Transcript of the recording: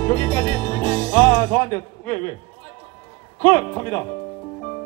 여기까지. 아, 더 안 돼요. 왜? 쿨! 갑니다.